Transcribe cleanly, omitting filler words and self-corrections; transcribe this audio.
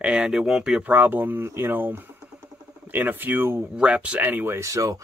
And it won't be a problem, you know, in a few reps anyway. So